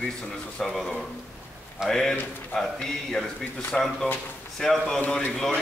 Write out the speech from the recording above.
Cristo nuestro Salvador. A Él, a ti y al Espíritu Santo, sea todo honor y gloria.